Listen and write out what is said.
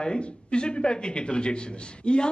Bize bir belge getireceksiniz.